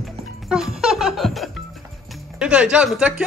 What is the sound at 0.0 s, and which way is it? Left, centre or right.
Music, centre.